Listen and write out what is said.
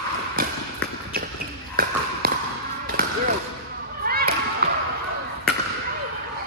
0.